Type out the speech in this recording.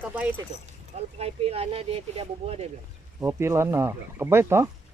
Kabait itu. Kalau pakai pilana dia tidak berbuah, dia bilang. Oh, pilana. Kabait, ah?